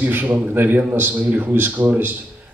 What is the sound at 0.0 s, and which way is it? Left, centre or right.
A man's voice, right.